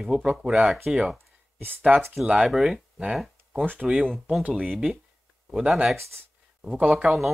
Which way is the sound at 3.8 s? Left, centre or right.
Centre.